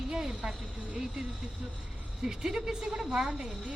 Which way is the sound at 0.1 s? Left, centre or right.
Centre.